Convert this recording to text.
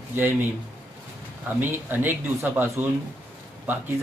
जय भीम. आम्ही अनेक दिवसापासून पाकिजा.